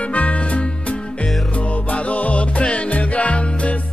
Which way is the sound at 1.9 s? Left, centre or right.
Left.